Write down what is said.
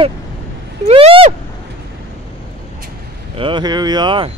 Oh, here we are.